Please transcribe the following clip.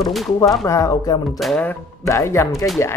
Đúng cú pháp nữa ha. Ok, mình sẽ để dành cái giải.